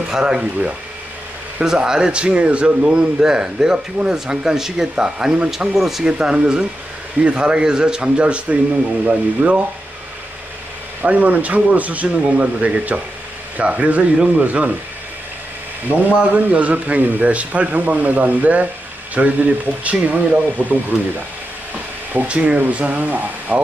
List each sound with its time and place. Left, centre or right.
0.1 s speech: centre
1.6 s speech: centre; by 2.7 s right
2.8 s speech: right
6.1 s speech: right
11.0 s speech: right
14.1 s speech: right
14.4 s speech: right
15.9 s speech: right
22.3 s speech: right